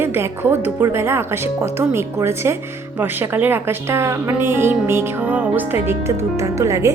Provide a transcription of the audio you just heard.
দেখো দুপুরবেলা আকাশে কত মেঘ করেছে। বর্ষাকালের আকাশটা মানে এই মেঘ হওয়া অবস্থায় দেখতে দুর্দান্ত লাগে।